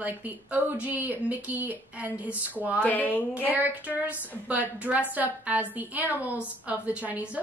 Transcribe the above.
Like the OG Mickey and his squad Gang. Characters, but dressed up as the animals of the Chinese.